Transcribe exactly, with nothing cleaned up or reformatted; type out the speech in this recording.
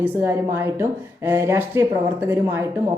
പോലീസുകാരുമായിട്ടും രാഷ്ട്രീയ പ്രവർത്തകരുമായിട്ടും.